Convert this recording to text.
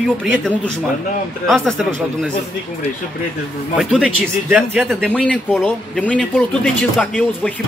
Eu prieten, nu dușman. Asta te rogi la Dumnezeu. Poți să fii cum vrei, și prieten și dușman. Păi tu decizi, fii atent, de mâine încolo, tu decizi dacă eu îți voi fi.